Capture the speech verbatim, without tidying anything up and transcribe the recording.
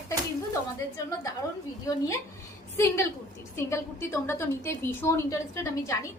একটা কিন্তু তোমাদের জন্য দারুণ ভিডিও নিয়ে সিঙ্গেল কুর্তি। সিঙ্গেল কুর্তি তোমরা তো নিতে ভীষণ ইন্টারেস্টেড, আমি জানি।